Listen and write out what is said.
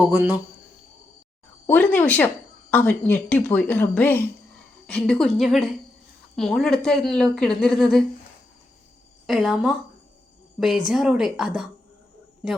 പോകുന്നു. ഒരു നിമിഷം അവൻ ഞെട്ടിപ്പോയി. റബ്ബേ, എന്റെ കുഞ്ഞെവിടെ? മോളെടുത്തായിരുന്നല്ലോ കിടന്നിരുന്നത്. എളാമ ബേജാറോടെ അതാ.